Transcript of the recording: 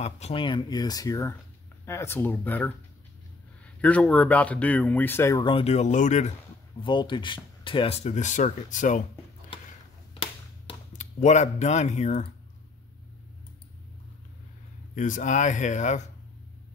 My plan is here. That's a little better. Here's what we're about to do when we say we're going to do a loaded voltage test of this circuit. So what I've done here is I have